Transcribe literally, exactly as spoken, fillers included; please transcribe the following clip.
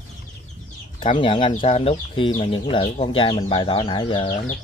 Cảm nhận anh sao anh Út khi mà những lời của con trai mình bày tỏ nãy giờ anh Út?